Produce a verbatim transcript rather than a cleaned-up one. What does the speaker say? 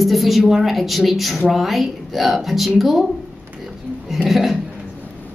Mister Fujiwara actually try uh, pachinko?